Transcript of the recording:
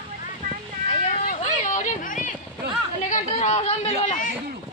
Ayo. Ayo, Dim. Ini kan terus ambil bola.